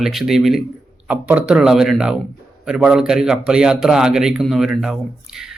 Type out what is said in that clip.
ലക്ഷദ്വീപിൽ അപ്പുറത്തുള്ളവരുണ്ടാവും. ഒരുപാട് ആൾക്കാർ കപ്പൽ യാത്ര ആഗ്രഹിക്കുന്നവരുണ്ടാവും.